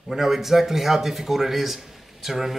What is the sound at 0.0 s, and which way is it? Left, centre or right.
Speech, centre.